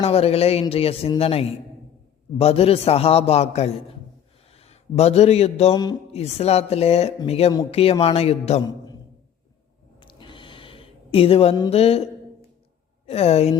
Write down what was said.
அவர்களே, இன்றைய சிந்தனை பத்ரு சஹாபாக்கள். பத்ரு யுத்தம் இஸ்லாத்திலே மிக முக்கியமான யுத்தம். இது.